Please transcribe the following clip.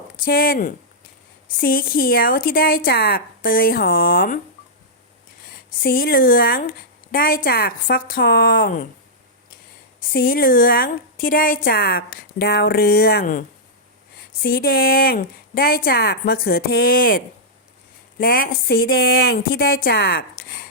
เช่น สีเขียวที่ได้จากเตยหอม สีเหลืองได้จากฟักทอง สีเหลืองที่ได้จากดาวเรือง สีแดงได้จากมะเขือเทศ และสีแดงที่ได้จาก